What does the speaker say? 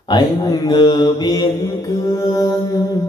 Anh ở biên cương.